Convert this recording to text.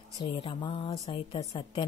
శ్రీ రమా సహిత సత్య.